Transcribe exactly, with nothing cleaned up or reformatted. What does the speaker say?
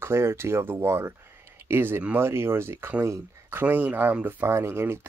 Clarity of the water. Is it muddy or is it clean? Clean, I am defining anything.